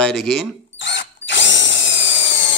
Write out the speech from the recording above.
It again.